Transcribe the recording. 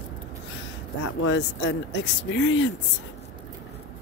That was an experience.